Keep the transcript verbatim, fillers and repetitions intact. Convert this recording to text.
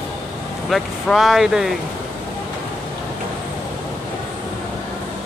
Black Friday.